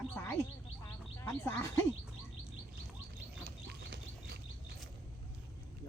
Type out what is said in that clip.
พันสาย พันสาย